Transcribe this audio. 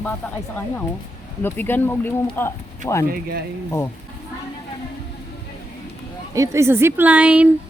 Bata kay sa kanya, oh. Lupigan mo, og di mo maka kuan. Okay, guys. Oh. Ito is a zip line.